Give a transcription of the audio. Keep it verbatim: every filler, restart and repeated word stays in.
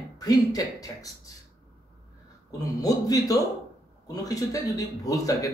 Printed text, কোনো মুদ্রিত কোনো কিছুতে যদি ভুল থাকে।